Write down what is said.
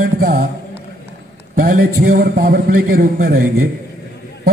का पहले 6 over power play के रूप में रहेंगे।